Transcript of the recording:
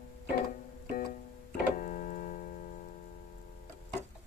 (no speech)